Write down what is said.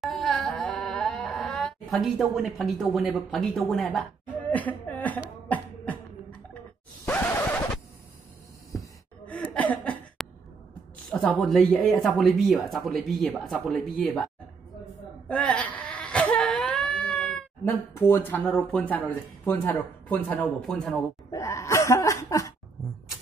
ꯐꯥꯒꯤ ꯇꯧꯕꯅꯦ, ꯐꯥꯒꯤ ꯇꯧꯕꯅꯦꯕ, ꯐꯥꯒꯤ ꯇꯧꯕꯅꯦ ꯍꯥꯏꯕ꯫ ꯑꯆꯥꯄꯣꯠ ꯂꯩꯒꯦ, ꯑꯩ ꯑꯆꯥꯄꯣꯠ ꯂꯩꯕꯤꯒꯦꯕ, ꯑꯆꯥꯄꯣꯠ ꯂꯩꯕꯤꯒꯦꯕ, ꯑꯆꯥꯄꯣꯠ ꯂꯩꯕꯤꯒꯦꯕ꯫ ꯅꯪ ꯐꯣꯟ ꯁꯥꯟꯅꯔꯣ, ꯐꯣꯟ ꯁꯥꯟꯅꯔꯣ, ꯐꯣꯟ ꯁꯥꯟꯅꯔꯣ, ꯐꯣꯟ ꯁꯥꯟꯅꯧꯕ, ꯐꯣꯟ ꯁꯥꯟꯅꯧꯕ꯫